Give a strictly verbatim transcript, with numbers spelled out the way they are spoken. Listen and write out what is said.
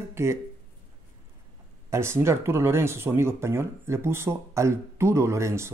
Que al señor Arturo Lorenzo, su amigo español, le puso Alturo Lorenzo.